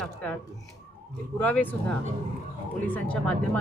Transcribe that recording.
लागतात ते पुरावेसुद्धा पोलिसांच्या माध्यमातून.